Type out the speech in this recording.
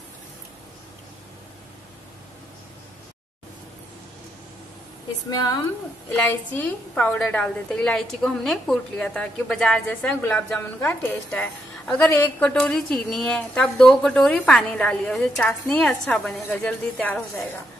इसमें हम इलायची पाउडर डाल देते हैं। इलायची को हमने कूट लिया था कि बाजार जैसा गुलाब जामुन का टेस्ट है। अगर 1 कटोरी चीनी है तो आप 2 कटोरी पानी डालिए, उसे चाशनी अच्छा बनेगा, जल्दी तैयार हो जाएगा।